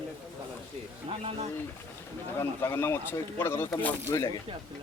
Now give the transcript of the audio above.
জায়গার নাম হচ্ছে, একটু পরে কথা বলতে মাছ ধুই লাগে।